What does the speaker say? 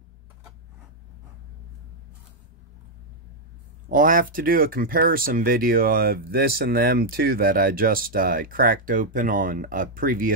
I'll have to do a comparison video of this and the M2 that I just cracked open on a previous